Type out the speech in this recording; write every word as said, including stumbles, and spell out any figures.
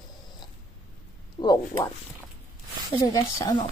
龍雲，我哋嘅上落。